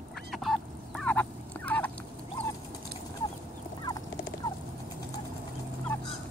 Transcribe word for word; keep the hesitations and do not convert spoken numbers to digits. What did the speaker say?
(no speech)